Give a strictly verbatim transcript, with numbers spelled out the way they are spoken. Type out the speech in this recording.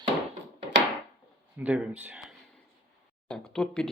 Дивимося. Так, тут під.